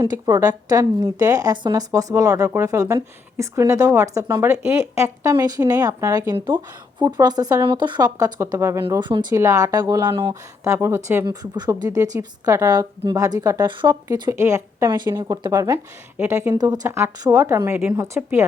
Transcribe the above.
Authentic প্রোডাক্টটা নিতে as soon as possible order করে ফেলবেন স্ক্রিনে দেওয়া হোয়াটসঅ্যাপ নাম্বারে। এই একটা মেশিনেই আপনারা কিন্তু ফুড প্রসেসরের মতো সব কাজ করতে পারবেন। রসুন ছিলা, আটা গোলানো, তারপর হচ্ছে সবজি দিয়ে চিপস কাটা, ভাজি কাটা, সব কিছু এই একটা মেশিনে করতে পারবেন। এটা কিন্তু হচ্ছে 800 watt are made in হচ্ছে পিয়ার।